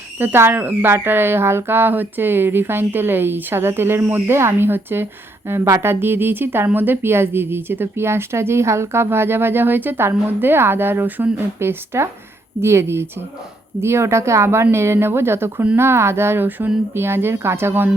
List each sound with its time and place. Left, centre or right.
0.2 s speech: right